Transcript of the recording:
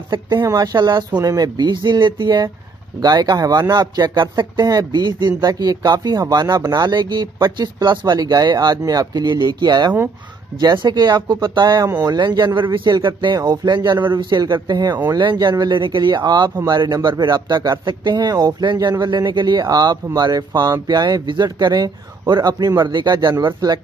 सकते हैं। माशाल्लाह सोने में 20 दिन लेती है। गाय का हवाना आप चेक कर सकते हैं, 20 दिन तक ये काफ़ी हवाना बना लेगी। 25 प्लस वाली गाय आज मैं आपके लिए लेके आया हूँ। जैसे कि आपको पता है, हम ऑनलाइन जानवर भी सेल करते हैं, ऑफलाइन जानवर भी सेल करते हैं। ऑनलाइन जानवर लेने के लिए आप हमारे नंबर पर राब्ता कर सकते हैं। ऑफलाइन जानवर लेने के लिए आप हमारे फार्म पे आएँ, विज़िट करें और अपनी मर्जी का जानवर सेलेक्ट।